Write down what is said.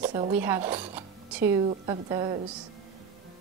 So we have two of those.